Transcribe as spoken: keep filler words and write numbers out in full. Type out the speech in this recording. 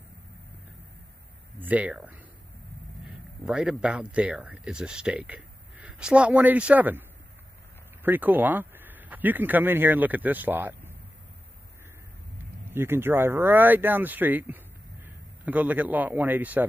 There. Right about there is a stake. It's lot one eighty-seven. Pretty cool, huh? You can come in here and look at this lot. You can drive right down the street and go look at lot one eighty-seven.